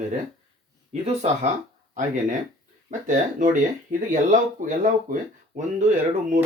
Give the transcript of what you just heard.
ಇದು ಸಹ ಹಾಗೇನೆ. ಮತ್ತು ನೋಡಿ, ಇದು ಎಲ್ಲವಕ್ಕೂ 1, 2, 3.